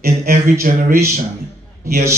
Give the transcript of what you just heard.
In every generation, He has